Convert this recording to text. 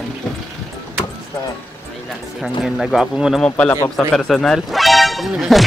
Basta. Hangin, nagwapo mo naman pala, Pop, sa personal.